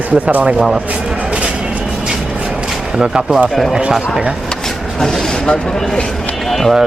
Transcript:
Display ছাড়া অনেক মাল আছে। তারপর কাতলা আছে 180 টাকা। আবার।